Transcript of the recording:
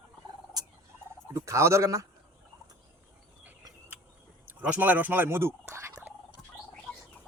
একটু খাওয়া দরকার না? রসমালাই, রসমালাই, মধু।